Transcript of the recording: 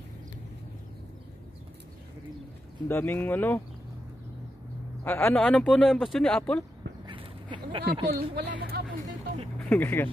Ang daming ano. Anong puno ang Boss Johnny? Apple? Anong apple? Wala mang apple dito.